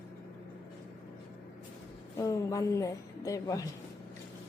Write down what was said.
응, 맞네. 내 말.